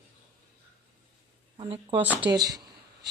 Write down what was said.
অনেক কষ্টের।